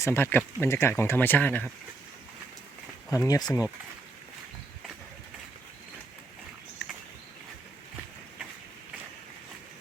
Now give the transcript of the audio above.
สัมผัสกับบรรยากาศของธรรมชาตินะครับ ความเงียบสงบ